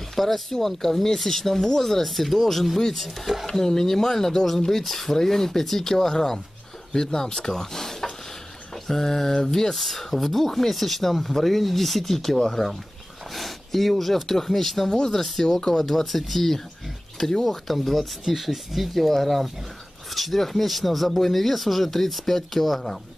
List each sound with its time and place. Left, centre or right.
0.1 s speech: centre
3.5 s speech: centre
9.8 s speech: centre
13.3 s a sound: centre
14.4 s speech: centre
14.9 s speech: centre
17.7 s speech: centre